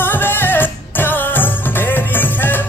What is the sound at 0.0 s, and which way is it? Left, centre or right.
Music, left.